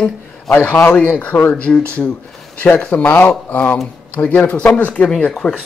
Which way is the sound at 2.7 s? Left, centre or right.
Left.